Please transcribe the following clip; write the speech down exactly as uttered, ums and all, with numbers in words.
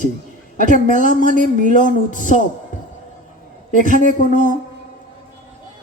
একটা মেলা মানে মিলন উৎসব। এখানে কোনো।